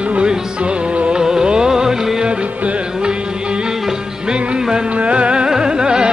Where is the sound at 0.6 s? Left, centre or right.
Right.